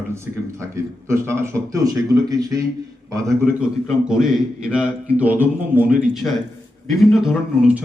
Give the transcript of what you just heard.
সেখানে থাকে। তো তা সত্ত্বেও সেগুলোকে, সেই বাধাগুলোকে অতিক্রম করে এরা কিন্তু অদম্য মনের ইচ্ছায় বিভিন্ন ধরনের অনুষ্ঠান।